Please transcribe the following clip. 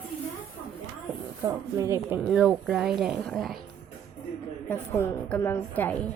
ผมก็ไม่ได้เป็นโรคร้ายแรงอะไร แต่ส่งกำลังใจ